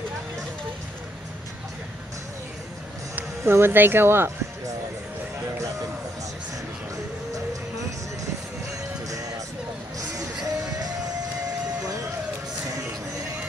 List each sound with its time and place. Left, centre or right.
3.4 s speech: right
9.9 s music: right